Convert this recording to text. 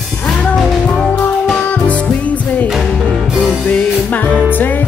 I don't wanna squeeze me, 'cause they might take.